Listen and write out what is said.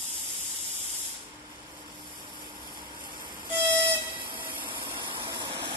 (no speech)